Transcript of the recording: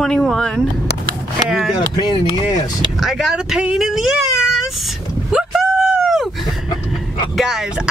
21. And you got a pain in the ass. I got a pain in the ass. Woohoo! Guys,